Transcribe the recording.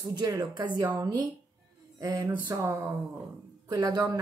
Sfuggire le occasioni, non so, quella donna.